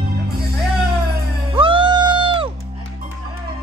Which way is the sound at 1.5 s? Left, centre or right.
Centre.